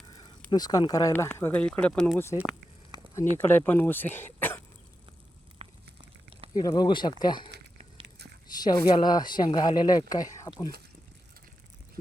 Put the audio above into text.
नुकसान करायला. बघा, इकडे पण ऊस आहे आणि इकडे पण ऊस आहे. इकडे बघू शकता, शेवग्याला शेंगा आलेल्या आहेत काय आपण.